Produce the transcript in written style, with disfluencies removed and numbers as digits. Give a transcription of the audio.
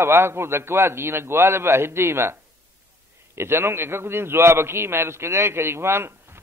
ވާހަކަފުޅު ދައްކަވާ ދީނަށް ގޮވާލައްވާ ހެއްދެވީމާ، އެތަނުން އެކަކު ދިން ޒުވާބަކީ މާތްރަސްކަލާނގެ ކަލޭގެފާނު.